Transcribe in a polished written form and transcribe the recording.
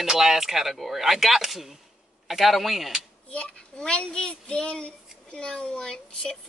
In the last category. I got to. I gotta win. Yeah, Wendy's didn't no one Chick.